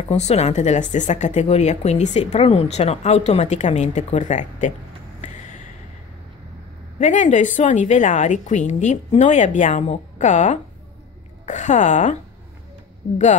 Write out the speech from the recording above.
Consonante della stessa categoria, quindi si pronunciano automaticamente corrette. Venendo ai suoni velari, quindi, noi abbiamo K, K, G.